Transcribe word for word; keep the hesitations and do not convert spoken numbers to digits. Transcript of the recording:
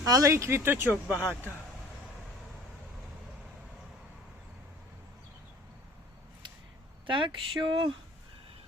Але й квіточок багато. Так що.